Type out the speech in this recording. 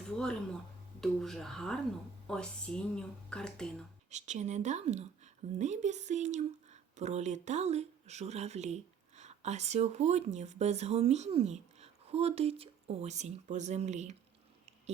Створимо дуже гарну осінню картину. Ще недавно в небі синім пролітали журавлі, а сьогодні в безгомінні ходить осінь по землі.